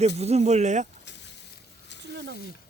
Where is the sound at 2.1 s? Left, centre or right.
Right.